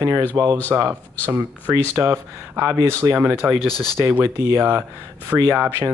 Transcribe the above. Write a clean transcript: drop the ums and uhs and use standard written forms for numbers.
In here as well as some free stuff. Obviously, I'm going to tell you just to stay with the free options.